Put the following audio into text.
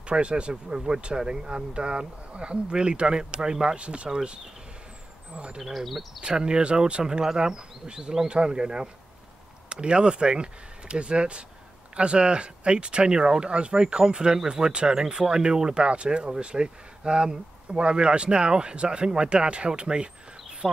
Process of woodturning, and I hadn't really done it very much since I was, I don't know, 10 years old, something like that, which is a long time ago now. The other thing is that as a 8 to 10 year old, I was very confident with woodturning, thought I knew all about it, obviously. What I realise now is that I think my dad helped me far